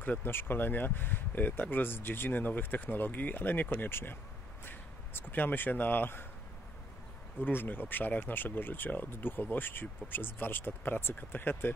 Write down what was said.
Konkretne szkolenie, także z dziedziny nowych technologii, ale niekoniecznie. Skupiamy się na różnych obszarach naszego życia, od duchowości poprzez warsztat pracy katechety.